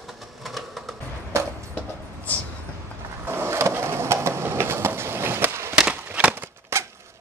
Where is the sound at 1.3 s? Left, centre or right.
Right.